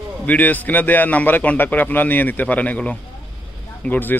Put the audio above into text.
Video স্ক্রিনে দেওয়া নাম্বারে কন্ট্যাক্ট করে আপনারা নিয়ে নিতে পারেন এগুলো। গর্জিয়াস।